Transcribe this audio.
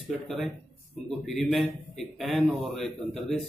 Participate करें, उनको free में एक पेन और एक अंतर्देश।